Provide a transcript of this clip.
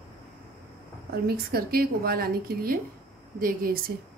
और मिक्स करके एक उबाल आने के लिए देंगे इसे।